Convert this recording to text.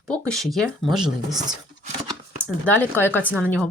Поки що є можливість. Далі, яка ціна на нього?